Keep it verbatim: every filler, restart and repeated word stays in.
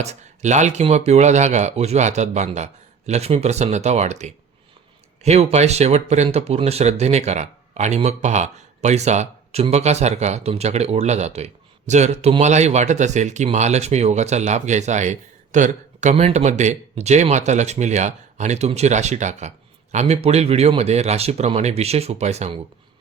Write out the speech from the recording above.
लाल किंवा पिवळा धागा उजव्या हातात बांधा, लक्ष्मी प्रसन्नता वाढते. हे उपाय शेवटपर्यंत पूर्ण श्रद्धेने करा आणि मग पहा, पैसा चुंबकासारखा तुमच्याकडे ओढला जातोय. जर तुम्हालाही वाटत असेल की महालक्ष्मी योगाचा लाभ घ्यायचा आहे, तर कमेंटमध्ये जय माता लक्ष्मी लिहा आणि तुमची राशी टाका. आम्ही पुढील व्हिडिओमध्ये राशीप्रमाणे विशेष उपाय सांगू.